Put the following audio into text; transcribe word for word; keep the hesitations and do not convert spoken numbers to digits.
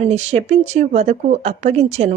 శపించి వధకు అప్పగించెను.